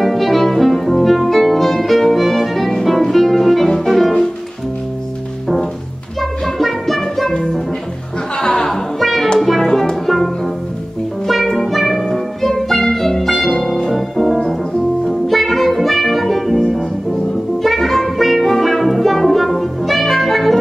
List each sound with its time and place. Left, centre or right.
0.0 s music: centre
6.4 s music: centre
8.4 s music: left
8.6 s music: centre
11.2 s music: centre